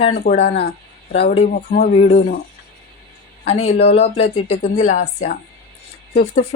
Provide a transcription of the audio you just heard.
Hand కూడానా? Rowdy ముఖము వీడూను అని లోలోపలే తిట్టుకుంది లాస్య. ఫిఫ్త్.